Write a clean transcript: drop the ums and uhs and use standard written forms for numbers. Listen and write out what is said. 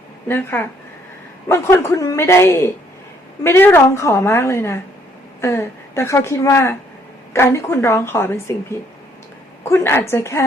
นะคะ บางคนคุณไม่ได้ร้องขอมากเลยนะ เออ แต่เขาคิดว่าการที่คุณร้องขอเป็นสิ่งผิด คุณอาจจะแค่